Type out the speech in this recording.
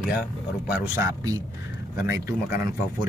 Ya, paru-paru sapi. Karena itu makanan favorit.